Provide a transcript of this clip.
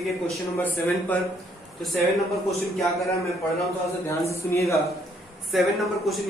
Question number 7 पर। तो 7 number question क्या कर रहा है, मैं पढ़ रहा हूँ, थोड़ा सा ध्यान से सुनिएगा। 7 number question.